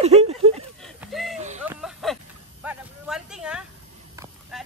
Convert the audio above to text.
Oh my. But one thing ah.